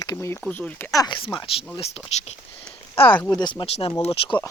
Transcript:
Мої козульки. Ах, смачно листочки. Ах, буде смачне молочко.